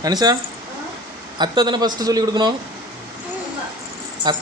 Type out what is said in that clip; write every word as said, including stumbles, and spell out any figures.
அனிஷா, அத்தை தானே ஃபஸ்ட்டு சொல்லி கொடுக்கணும்.